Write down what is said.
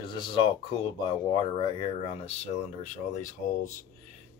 This is all cooled by water right here around this cylinder, so all these holes.